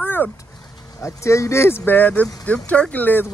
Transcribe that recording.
Real. I tell you this, man, them turkey legs.